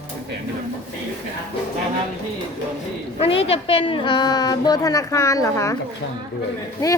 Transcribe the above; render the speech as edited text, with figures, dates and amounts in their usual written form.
อันนี้จะเป็นเบอร์ธนาคารเหรอคะ กับช่างด้วย นี่